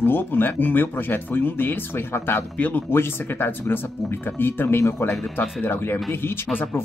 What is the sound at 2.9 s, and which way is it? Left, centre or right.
Speech, left.